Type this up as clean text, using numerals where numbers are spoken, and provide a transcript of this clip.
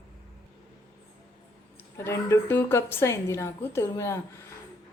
2 cups అయింది నాకు తురిమిన.